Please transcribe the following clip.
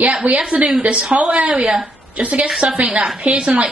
Yeah, we have to do this whole area just to get something that appears in like